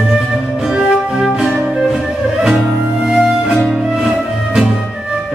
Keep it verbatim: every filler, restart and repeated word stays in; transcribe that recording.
(no speech)